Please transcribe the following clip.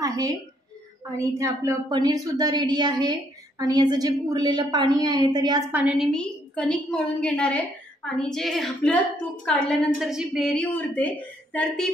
आहे आणि इथे आपलं पनीरसुद्धा रेडी आहे. आणि याचं जे उरलेलं पाणी आहे तर याच पाण्याने मी कणिक मळून घेणार आहे. आणि जे आपलं तूप काढल्यानंतर जी बेरी उरते तर ती.